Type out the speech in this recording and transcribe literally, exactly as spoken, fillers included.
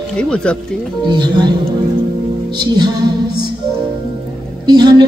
He was up there. Behind, she hides behind.